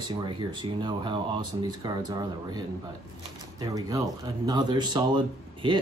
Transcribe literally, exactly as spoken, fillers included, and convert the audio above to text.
Right here, so you know how awesome these cards are that we're hitting. But there we go, another solid hit.